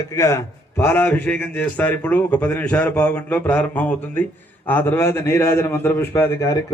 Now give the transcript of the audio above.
చక్కగా పాలాభిషేకం చేస్తారు. ఇప్పుడు ఒక 10 నిమిషాలు పావు గంటలో ప్రారంభం అవుతుంది. ఆ తర్వాత నీరాజన మంత్రపుష్పాది కార్యక్రమం.